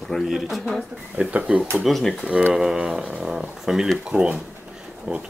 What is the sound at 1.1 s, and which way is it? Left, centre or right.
Speech, right.